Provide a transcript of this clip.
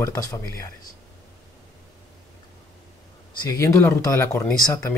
Huertas familiares. Siguiendo la ruta de la cornisa también.